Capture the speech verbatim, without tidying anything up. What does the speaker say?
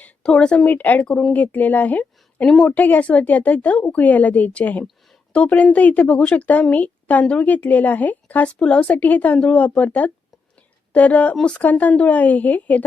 थोडंसं मीठ ॲड करून घेतलेलं आहे आणि मोठ्या गॅसवरती आता इथं उकळी यायला द्यायची आहे. तोपर्यंत इथे बघू शकता मी तांदूळ घेतलेला आहे. खास पुलावसाठी हे तांदूळ वापरतात, तर मुस्कान तांदूळ आहे हे. हे.